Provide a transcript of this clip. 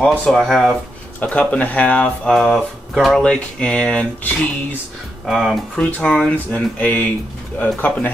Also, I have a cup and a half of garlic and cheese croutons and a cup and a